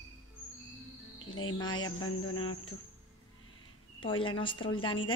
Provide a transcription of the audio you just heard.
Chi l'hai mai abbandonato? Poi la nostra Oldani da